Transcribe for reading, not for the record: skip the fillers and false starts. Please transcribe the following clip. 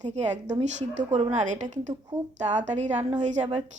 থেকে একদমই সিদ্ধ করবো না। আর এটা কিন্তু খুব তাড়াতাড়ি রান্না হয়ে যায়, আবার।